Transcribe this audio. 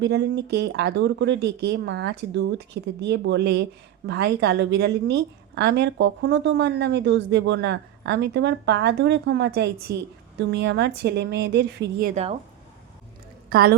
বিড়ালিনীকে আদর করে ডেকে মাছ দুধ খেতে দিয়ে বলে, ভাই কালো বিড়ালিনী, আমি আর কখনো তোমার নামে দোষ দেব না, আমি তোমার পা ধরে ক্ষমা চাইছি, তুমি আমার ছেলে মেয়েদের ফিরিয়ে দাও। কালো।